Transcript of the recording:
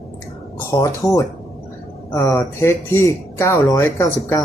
ขอโทษ เทคที่ 999